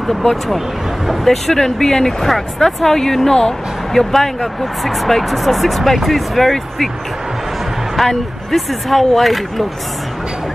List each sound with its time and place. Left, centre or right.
0.0 s speech: centre
3.9 s speech: centre
8.0 s speech: centre